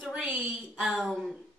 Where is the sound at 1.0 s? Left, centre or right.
Centre.